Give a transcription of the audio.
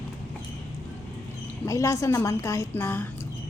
May lasa naman kahit na.